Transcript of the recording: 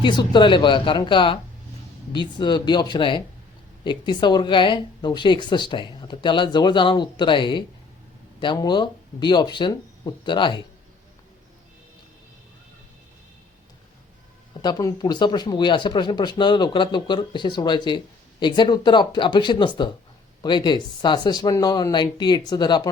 31 उत्तर आले बघा, कारण का बी ऑप्शन आहे. 31चा वर्ग काय आहे? 961 आहे. आता त्याला जवळ जाणार उत्तर आहे, त्यामुळं बी ऑप्शन उत्तर आहे. आता आपण पुढचा प्रश्न बघूया. अशा प्रश्न लवकरात लवकर कसे सोडवायचे? एक्झॅक्ट उत्तर अपेक्षित नसतं. बघा, इथे 66.98चं जर आपण.